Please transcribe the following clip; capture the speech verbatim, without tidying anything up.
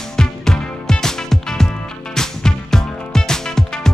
(no speech)